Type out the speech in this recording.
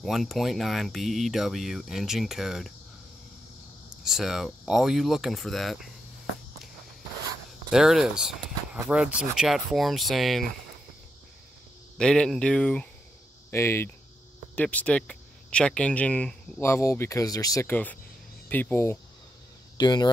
1.9 BEW engine code. So all you looking for that, there it is. I've read some chat forums saying they didn't do a dipstick check engine level because they're sick of people doing their